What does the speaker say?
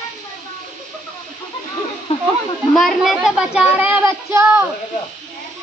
मरने से बचा रहे हैं बच्चों।